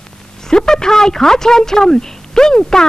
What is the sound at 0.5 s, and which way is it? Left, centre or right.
Speech, centre.